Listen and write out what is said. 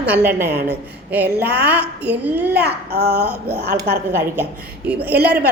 നല്ലെണ്ണയാണ്. എല്ലാ ആൾക്കാർക്കും കഴിക്കാം. എല്ലാവരും.